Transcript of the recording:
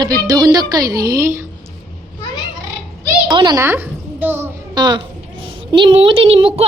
పెద్దగుందక్క ఇది. అవునా? నీ మూతి, నీ ముక్కు.